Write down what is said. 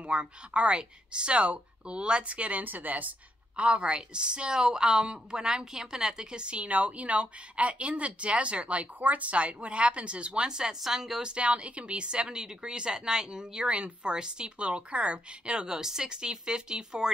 Warm. All right, so let's get into this. All right, so when I'm camping at the casino, you know, in the desert like Quartzsite, what happens is once that sun goes down, it can be 70 degrees at night and you're in for a steep little curve. It'll go 60, 50, 40.